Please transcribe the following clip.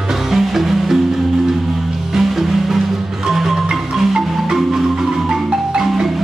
(no speech)